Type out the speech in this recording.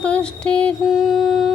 పుష్టి.